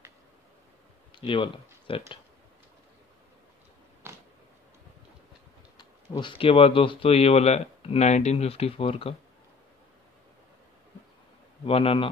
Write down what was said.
ये वाला सेट। उसके बाद दोस्तों ये वाला 1954 का 1 आना।